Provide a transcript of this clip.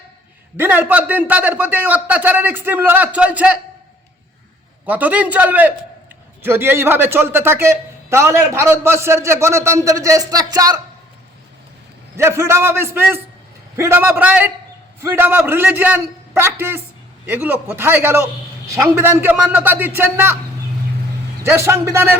দিনের পর দিন তাদের প্রতি এই অত্যাচারের স্টিম রোলার চলছে। কতদিন চলবে? যদি এইভাবে চলতে থাকে, তাহলে ভারতবর্ষের যে গণতন্ত্রের যে স্ট্রাকচার, যে freedom of speech, freedom of right, freedom of religion practice, এগুলো কোথায় গেল? সংবিধানকে মান্যতা দিচ্ছেন না, যে সংবিধানের।